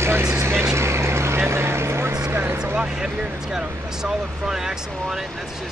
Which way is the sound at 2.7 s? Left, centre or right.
Centre.